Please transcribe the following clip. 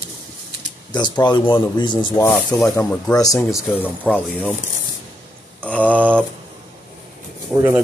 That's probably one of the reasons why I feel like I'm regressing, is because I'm probably am. We're going to